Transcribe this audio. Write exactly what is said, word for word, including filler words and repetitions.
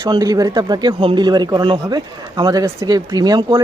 On ডেলিভারিতে আপনাকে home delivery করানো হবে। আমাদের কাছ থেকে প্রিমিয়াম কোয়ালিটি।